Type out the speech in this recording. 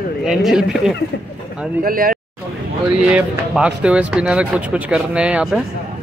Angel biryani. और ये भागते हुए स्पिनर कुछ कुछ करने हैं यहाँ पे।